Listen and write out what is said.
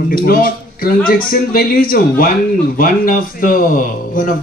Not transaction value is one of the. One of.